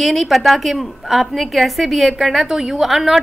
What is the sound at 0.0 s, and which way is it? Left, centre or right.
A woman's voice, centre.